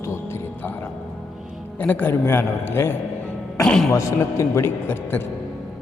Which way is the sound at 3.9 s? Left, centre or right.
Left.